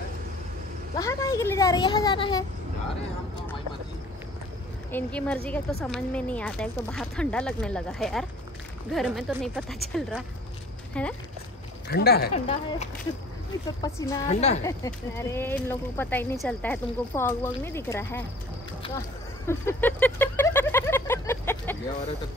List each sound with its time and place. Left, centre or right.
0.9 s speech: centre
4.9 s speech: centre
11.9 s speech: left
12.4 s speech: centre
14.2 s speech: left
14.6 s speech: centre
19.4 s a sound: centre